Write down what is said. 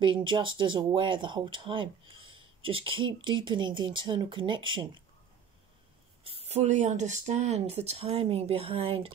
Being just as aware the whole time. Just keep deepening the internal connection. Fully understand the timing behind.